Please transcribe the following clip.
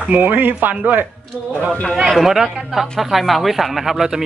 หมูไม่มีฟันด้วย สมมติถ้าใครมาห้วยสังนะครับ เราจะมี